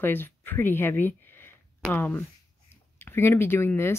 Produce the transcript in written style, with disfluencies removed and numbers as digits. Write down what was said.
Clay is pretty heavy. If you're going to be doing this,